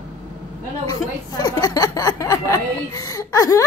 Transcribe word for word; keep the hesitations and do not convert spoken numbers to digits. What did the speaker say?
No, no, wait, wait, Saba. Wait.